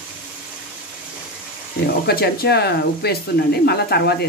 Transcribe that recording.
ఒక చెంచా ఉప్పు వేస్తున్నాండి, మళ్ళీ తర్వాత.